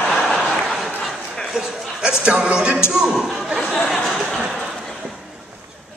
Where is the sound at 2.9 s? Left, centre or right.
Centre.